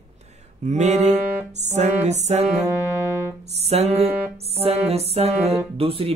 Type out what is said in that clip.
मेरे संग संग संग संग संग। दूसरी।